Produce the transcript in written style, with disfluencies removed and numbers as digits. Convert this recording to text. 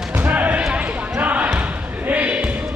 10, 9, 8.